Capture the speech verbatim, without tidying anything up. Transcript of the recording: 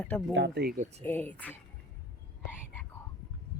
একটা বউ। দাঁতেই করছে। এই যে, এই দেখো।